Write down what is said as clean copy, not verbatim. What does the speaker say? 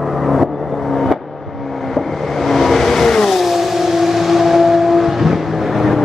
(no speech)